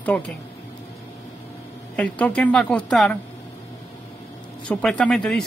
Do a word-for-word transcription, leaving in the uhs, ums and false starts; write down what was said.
Token. El token va a costar, supuestamente dice.